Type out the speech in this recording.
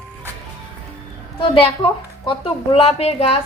তো দেখো কত গোলাপের গাছ।